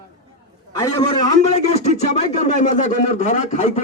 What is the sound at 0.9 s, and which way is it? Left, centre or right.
A man's voice, centre.